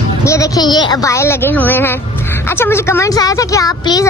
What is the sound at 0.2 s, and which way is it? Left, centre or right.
A woman's voice, centre.